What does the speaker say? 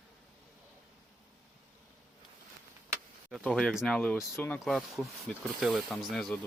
Для того, як зняли ось цю накладку, відкрутили там знизу.